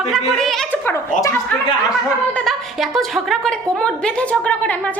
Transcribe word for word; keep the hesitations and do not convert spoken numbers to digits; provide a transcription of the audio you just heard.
ঝগড়া করে, এই চুপ করো। অফিস থেকে আসার বলতে দাও। এত ঝগড়া করে, কোমর বেঁধে ঝগড়া করে, আমি মাঝে।